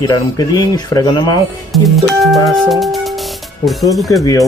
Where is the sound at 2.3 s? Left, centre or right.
Centre.